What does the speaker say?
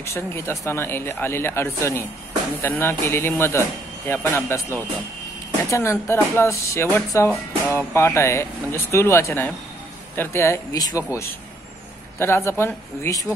शिक्षण घेत असताना आलेल्या अडचणी आणि त्यांना केलेली मदत हे आपण अभ्यासलं होतं. त्याच्यानंतर आपला शेवटचा पाठ आहे, म्हणजे स्थूल वाचन आहे, तर ते आहे विश्वकोश. तर आज आपण विश्व.